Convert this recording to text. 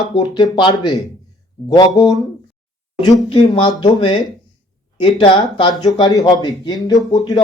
করতে পারবে। গগন প্রযুক্তির মাধ্যমে এটা কার্যকারী হবে। কেন্দ্রীয়।